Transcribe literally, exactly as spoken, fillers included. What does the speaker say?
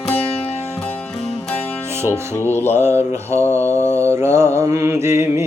Sofular haram demiş.